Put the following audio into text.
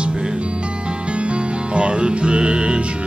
Spend our treasure.